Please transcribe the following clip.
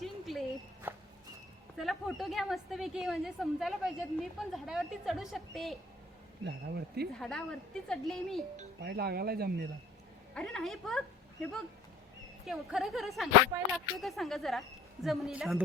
जिंकले. चला, फोटो घ्या मस्तपैकी, म्हणजे समजायला पाहिजेत मी पण झाडावरती चढू शकते. झाडावरती? झाडावरती चढले मी. पाय लागायला जमिनीला. अरे नाही, बघ, हे बघ. खरं खरं सांगा, पाय लागतोय का सांगा जरा जमिनीला. शांत.